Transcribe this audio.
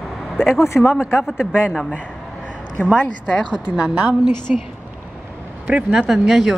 Εγώ θυμάμαι κάποτε μπαίναμε και μάλιστα έχω την ανάμνηση, πρέπει να ήταν μια